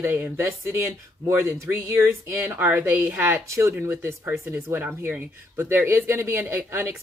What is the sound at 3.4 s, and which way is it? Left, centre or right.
Speech, right.